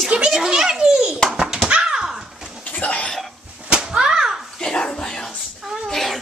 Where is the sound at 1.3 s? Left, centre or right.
Centre.